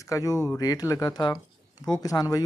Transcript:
इसका जो रेट लगा था वो किसान भाई।